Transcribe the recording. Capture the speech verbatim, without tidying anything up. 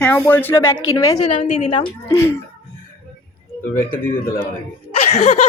হ্যাঁ, ও বলছিল ব্যাগ কিনবে, সেটা আমি দিয়ে দিলাম। তোর ব্যাগটা দিয়ে দিতে আমার আগে।